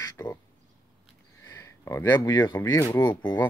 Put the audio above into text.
Что. Вот я бы уехал в Европу, во